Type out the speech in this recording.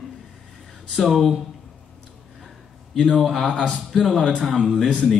So, you know, I spent a lot of time listening.